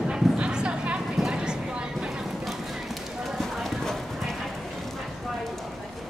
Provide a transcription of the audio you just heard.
I'm so happy. I just feel like I have to go.